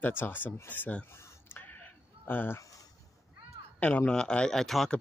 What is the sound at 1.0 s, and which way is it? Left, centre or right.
Speech, left.